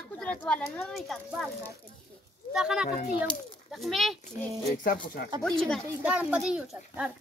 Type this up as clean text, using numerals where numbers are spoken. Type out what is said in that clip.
قدرت والا نریکا بھاز۔ دا خنا کتی ہم۔ دخمے۔ ایک سب کچھ۔ داڑان پدی۔